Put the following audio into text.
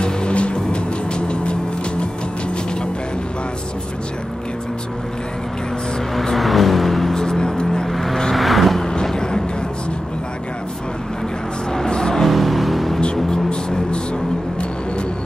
Abandoned by a suffragette, given to a gang against. Is now the You got guns, well I got fun, I got stuff. What you call so.